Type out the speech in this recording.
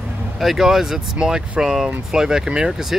Hey guys, it's Mike from Flovac Americas here.